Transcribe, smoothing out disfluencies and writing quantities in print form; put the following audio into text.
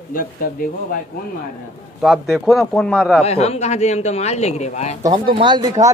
जब तब देखो भाई कौन मार रहा है। तो आप देखो ना कौन मार रहा है आपको। हम कहाँ से, हम तो माल देख रहे भाई। तो हम तो माल दिखा।